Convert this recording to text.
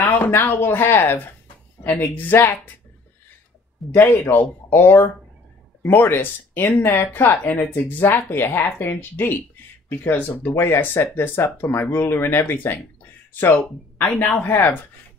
Now we'll have an exact dado or mortise in their cut, and it's exactly a half inch deep because of the way I set this up for my ruler and everything. So I now have